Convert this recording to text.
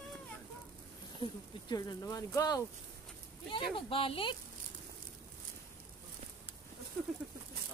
Picture na naman. Go! Kaya magbalik.